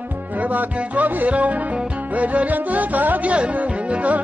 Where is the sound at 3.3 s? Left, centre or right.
Right.